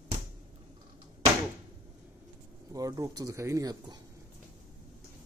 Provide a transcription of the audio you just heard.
Wardrobe तो दिखाई नहीं आपको।